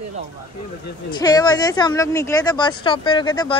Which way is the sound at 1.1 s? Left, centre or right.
Centre.